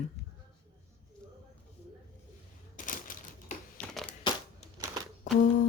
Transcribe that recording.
고.